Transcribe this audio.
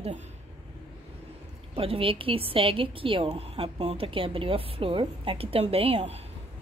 Pode ver que segue aqui, ó, a ponta que abriu a flor. Aqui também, ó.